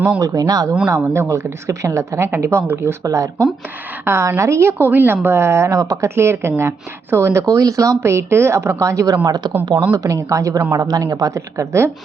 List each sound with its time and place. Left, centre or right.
0.2 s speech: right
0.9 s a woman's voice: right
3.0 s speech: right
4.0 s a woman's voice: right
4.8 s a woman's voice: right
6.1 s a woman's voice: right
9.2 s speech: right
9.9 s a woman's voice: right